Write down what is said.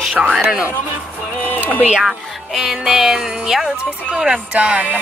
Shot, I don't know. But yeah, and then yeah, that's basically what I've done.